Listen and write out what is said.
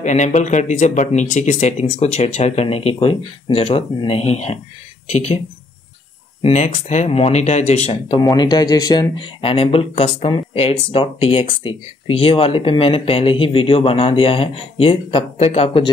Enable कर दीजिए, but नीचे की सेटिंग्स को छेड़छाड़ करने की कोई ज़रूरत नहीं है, ठीक है। नेक्स्ट है मोनिटाइजेशन। तो monetization enable custom ads.txt, तो ये वाले पे मैंने पहले ही वीडियो बना दिया है। ये तब तक आपको